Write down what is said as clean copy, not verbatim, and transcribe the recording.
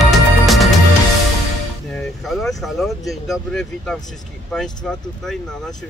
Halo, halo, dzień dobry, witam wszystkich Państwa tutaj na naszym